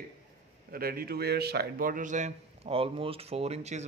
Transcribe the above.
Ready to wear side borders हैं, almost 4 inches.